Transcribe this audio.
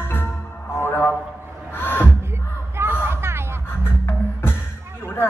เอาแล้วครับ ได้สายตายอ่ะ อยู่หน้า